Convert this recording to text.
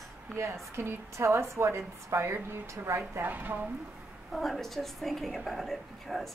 Yes, can you tell us what inspired you to write that poem? Well, I was just thinking about it because